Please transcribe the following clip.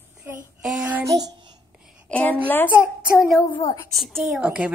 And last. Turn over. Okay.